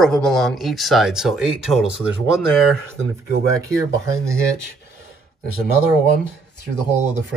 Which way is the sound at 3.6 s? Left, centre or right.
Centre.